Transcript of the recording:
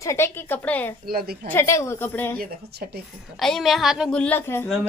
छठे के कपड़े हैं, छठे हुए कपड़े हैं। ये देखो छठे के कपड़े। अरे मेरे हाथ में गुल्लक है।